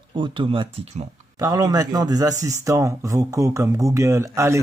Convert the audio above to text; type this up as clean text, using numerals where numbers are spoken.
automatiquement. Parlons maintenant des assistants vocaux comme Google,